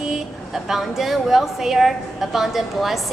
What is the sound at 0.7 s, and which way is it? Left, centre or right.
A woman's voice, centre.